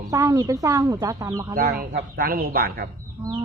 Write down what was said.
ช่างนี่เป็นช่างหูจักกันบ่คะ ช่างครับ ช่างในหมู่บ้านครับ อ๋อ